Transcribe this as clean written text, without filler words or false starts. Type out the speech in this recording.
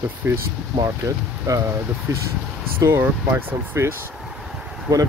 The fish market, the fish store, buy some fish. One of